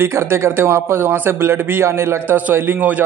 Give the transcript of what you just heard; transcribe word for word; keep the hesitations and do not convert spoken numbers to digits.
करते करते वहाँ पर वहाँ से ब्लड भी आने लगता है, स्वेलिंग हो जाती।